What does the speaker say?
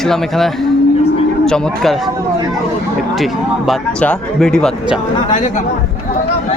ছিলাম এখানে চমৎকার একটি বাচ্চা, বেটি বাচ্চা।